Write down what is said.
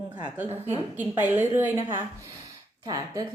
ค่ะ ก็กินกินไปเรื่อยๆนะคะ ค่ะก็